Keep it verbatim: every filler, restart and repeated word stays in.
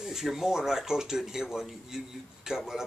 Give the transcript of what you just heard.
If you're mowing right close to it and hit one, you, you, you cut one up.